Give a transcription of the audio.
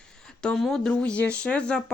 Тому, друзі, ще за.